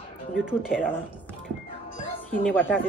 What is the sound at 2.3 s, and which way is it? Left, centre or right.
Speech, centre.